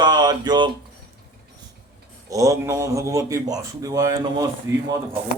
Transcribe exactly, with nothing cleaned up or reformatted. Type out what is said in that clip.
ওম নমো ভগবতে বাসুদেবায় নমঃ। শ্রীমদ্ ভগবত।